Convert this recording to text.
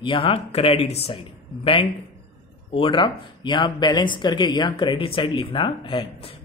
यहाँ credit side, bank overdraft यहाँ balance करके यहाँ क्रेडिट साइड लिखना है।